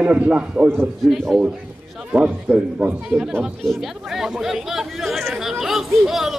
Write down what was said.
Einer Schlacht äußerst wild aus. Was denn, was denn, was denn?